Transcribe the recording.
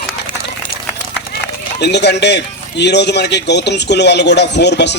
ఎందుకంటే ఈరోజు మనకి గౌతమ్ స్కూల్ వాళ్ళు కూడా 4 బస్సెస్.